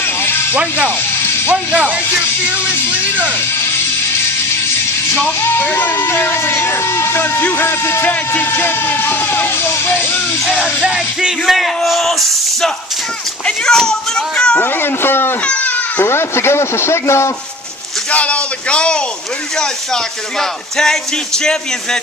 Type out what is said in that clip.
Right now. Right now. Where's your fearless leader? Jump. Where's your fearless leader? Because you have the tag team champions in the ring and a tag team match. You all suck. And you're all little girls. Waiting for the ref to give us a signal. We got all the gold. What are you guys talking about? We got the tag team champions in a